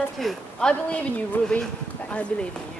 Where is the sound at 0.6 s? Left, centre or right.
Centre.